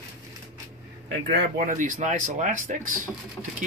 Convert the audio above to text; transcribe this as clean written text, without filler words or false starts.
And grab one of these nice elastics to keep